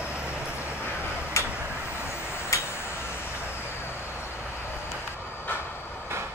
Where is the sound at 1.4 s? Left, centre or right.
Left.